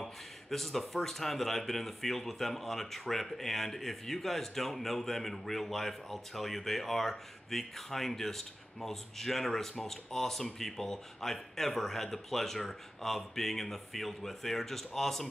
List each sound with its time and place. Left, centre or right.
0.0 s speech: centre